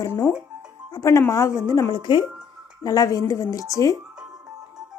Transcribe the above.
வரணும். அப்போ அந்த மாவு வந்து நம்மளுக்கு நல்லா வெந்து வந்துருச்சு.